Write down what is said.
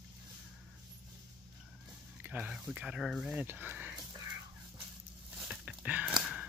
We got her a red. Girl.